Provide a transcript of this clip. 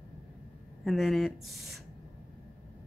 And then it's